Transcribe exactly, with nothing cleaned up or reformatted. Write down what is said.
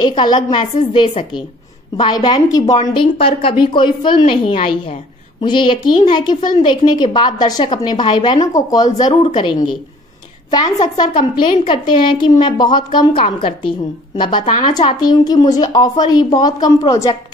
एक अलग मैसेज दे सके। भाई बहन की बॉन्डिंग पर कभी कोई फिल्म नहीं आई है। मुझे यकीन है कि फिल्म देखने के बाद दर्शक अपने भाई बहनों को कॉल जरूर करेंगे। फैंस अक्सर कंप्लेंट करते हैं कि मैं बहुत कम काम करती हूँ। मैं बताना चाहती हूँ कि मुझे ऑफर ही बहुत कम प्रोजेक्ट।